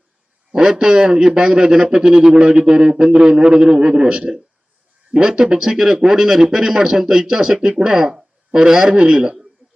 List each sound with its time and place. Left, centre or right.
0.5 s a man's voice: centre